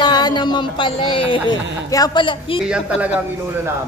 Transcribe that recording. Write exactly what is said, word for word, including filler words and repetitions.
Kaya naman pala eh. Kaya pala, Yan talaga ang inuna namin.